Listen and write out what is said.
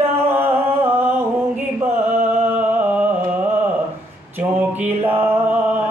जाऊंगी बच्चों की।